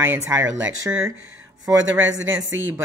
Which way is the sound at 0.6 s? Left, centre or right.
Centre.